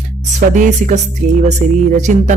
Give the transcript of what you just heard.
స్వదేశికస్యైవ శరీరచింతన.